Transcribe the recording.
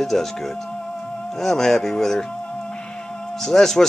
It does good. I'm happy with her. So that's what's